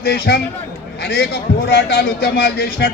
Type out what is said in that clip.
దేశం అనేక పోరాటాలు, ఉద్యమాలు చేసిన.